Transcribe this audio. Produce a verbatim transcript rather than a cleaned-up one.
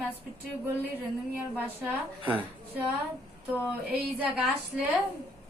ম্যাচপিটির গল্লি রেনুমিয়ার বাসা। হ্যাঁ। তো এই জায়গা আসলে।